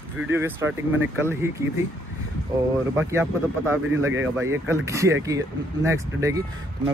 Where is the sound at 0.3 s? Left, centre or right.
Centre.